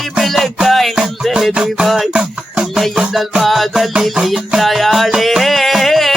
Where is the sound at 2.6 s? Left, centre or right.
Centre.